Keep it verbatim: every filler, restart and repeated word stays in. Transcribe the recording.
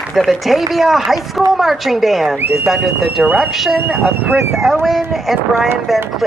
The Batavia High School Marching Band is under the direction of Chris Owen and Brian Van Cleef.